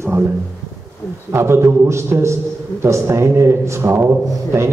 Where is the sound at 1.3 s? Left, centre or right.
Right.